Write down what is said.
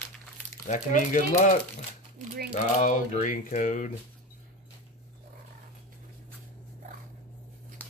That can mean good luck. Green code. Oh, green code.